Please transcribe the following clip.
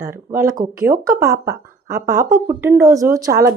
వాళ్ళకు ఒకే ఒక్క పాప. ఆ పాప పుట్టినరోజు చాలా.